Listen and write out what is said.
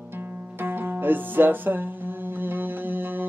الزعفان.